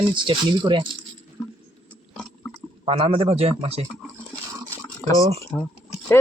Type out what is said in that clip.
आणि चटणी बी करूया. पानांमध्ये भाजूया मासे. हो.